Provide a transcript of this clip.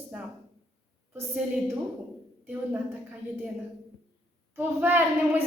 Нам. По силі духу ти одна така єдина. Повернемось.